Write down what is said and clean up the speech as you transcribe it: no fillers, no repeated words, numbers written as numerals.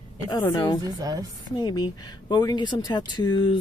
It I don't know. Soothes us. Maybe. But we're gonna get some tattoos.